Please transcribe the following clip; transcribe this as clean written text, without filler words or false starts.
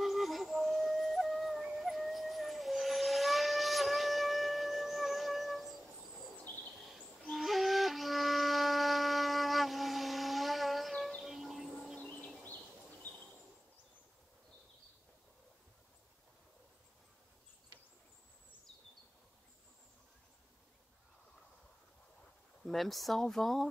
Même sans vent,